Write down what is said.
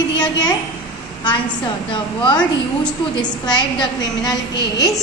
दिया गया है। Answer, the word used to describe the criminal is.